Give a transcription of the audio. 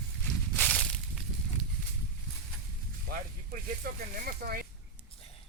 వాడికి ఇప్పుడు చెప్పి ఒక నిమిషం.